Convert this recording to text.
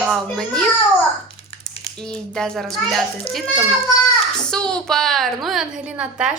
Мені і йде зараз гуляти з дітками. Супер! Ну і Ангеліна теж.